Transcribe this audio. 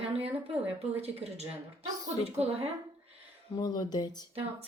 Я не пила, я пила тільки Редженер. Там входить колаген. Молодець. Так.